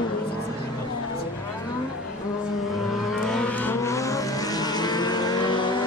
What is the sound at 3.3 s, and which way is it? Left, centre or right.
Vehicle, centre.